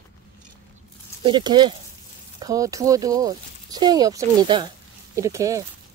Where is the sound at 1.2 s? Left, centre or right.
Centre.